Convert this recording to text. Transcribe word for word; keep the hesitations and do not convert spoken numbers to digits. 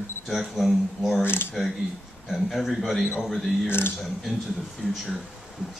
Declan, Lori, Peggy, and everybody over the years and into the future who